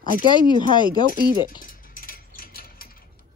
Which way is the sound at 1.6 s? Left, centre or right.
Left.